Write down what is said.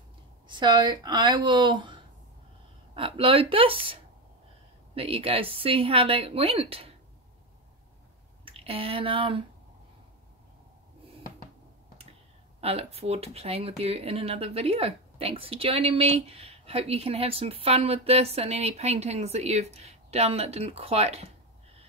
So I will upload this, let you guys see how that went, and I look forward to playing with you in another video. Thanks for joining me. Hope you can have some fun with this and any paintings that you've done that didn't quite